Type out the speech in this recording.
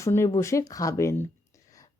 আসনে বসে খাবেন।